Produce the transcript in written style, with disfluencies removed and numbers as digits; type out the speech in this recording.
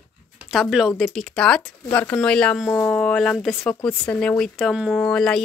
Tablou de pictat, doar că noi l-am desfăcut să ne uităm la